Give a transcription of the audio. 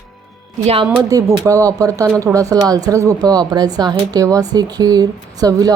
यामध्ये भोपळा वापरताना थोडासा लालसरच भोपळा वापरायचा आहे, तेव्हाच ही खीर चवीला.